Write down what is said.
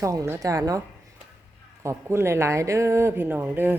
ช่องเนาะจ้าเนาะ ขอบคุณหลาย ๆ เด้อพี่น้องเด้อ